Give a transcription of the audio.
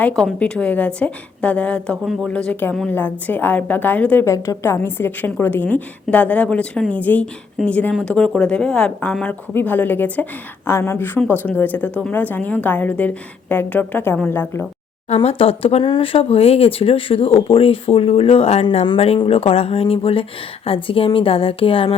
প্রায় কমপ্লিট হয়ে গেছে। দাদারা তখন বললো যে কেমন লাগছে। আর গায়ে হলুদের ব্যাকড্রপটা আমি সিলেকশন করে দিইনি, দাদারা বলেছিল নিজেই নিজেদের মতো করে করে দেবে। আর আমার খুবই ভালো লেগেছে আর আমার ভীষণ পছন্দ হয়েছে। তো তোমরা জানিও গায়ে হলুদের ব্যাকড্রপটা কেমন লাগলো। আমার তত্ত্ব বানানো সব হয়ে গেছিলো, শুধু ওপরে এই ফুলগুলো আর নাম্বারিংগুলো করা হয়নি বলে আজকে আমি দাদাকে আর আমার